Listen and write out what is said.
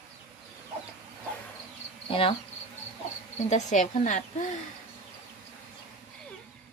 นี่เนาะ เป็นตาแสบขนาด